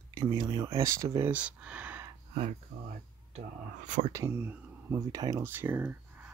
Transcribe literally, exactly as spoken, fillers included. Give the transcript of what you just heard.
Emilio Estevez. I've got uh, fourteen movie titles here.